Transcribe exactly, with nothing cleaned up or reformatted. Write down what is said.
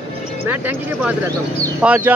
मैं टैंकी के पास रहता हूँ। अच्छा।